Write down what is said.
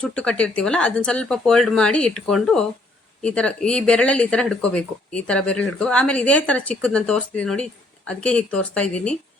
ಚುಟ್ಟು ಕಟ್ಟಿರ್ತೀವಲ್ಲ, ಅದನ್ನ ಸ್ವಲ್ಪ ಫೋಲ್ಡ್ ಮಾಡಿ ಇಟ್ಕೊಂಡು ಈ ಥರ ಈ ಬೆರಳಲ್ಲಿ ಈ ಥರ ಹಿಡ್ಕೋಬೇಕು. ಈ ಥರ ಬೆರಳು ಹಿಡ್ಕೋ. ಆಮೇಲೆ ಇದೇ ಥರ ಚಿಕ್ಕದು ನಾನು ತೋರಿಸ್ತೀನಿ ನೋಡಿ, ಅದಕ್ಕೆ ಹೀಗೆ ತೋರಿಸ್ತಾ ಇದ್ದೀನಿ.